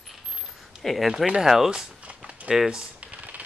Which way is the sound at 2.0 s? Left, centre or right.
Right.